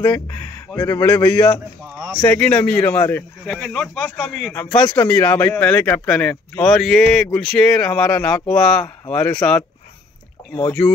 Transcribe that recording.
मेरे बड़े भैया, सेकंड अमीर हमारे, second not first अमीर, फर्स्ट अमीर, हाँ भाई पहले कैप्टन है। और ये गुलशेर हमारा नाकवा हमारे साथ मौजूद।